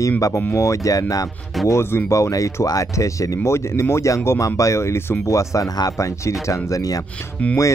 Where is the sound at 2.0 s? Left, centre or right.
Left.